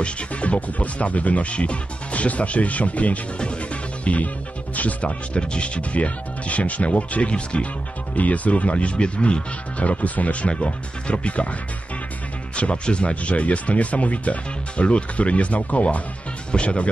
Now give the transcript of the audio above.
Wokół podstawy wynosi 365 i 342 tysięczne łokci egipskich i jest równa liczbie dni roku słonecznego w tropikach. Trzeba przyznać, że jest to niesamowite. Lud, który nie znał koła, posiadał